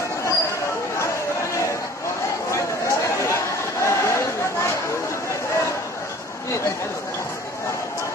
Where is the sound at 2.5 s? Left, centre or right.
Left.